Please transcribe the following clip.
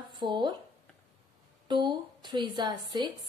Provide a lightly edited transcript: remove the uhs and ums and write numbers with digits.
4, 2 3 are 6.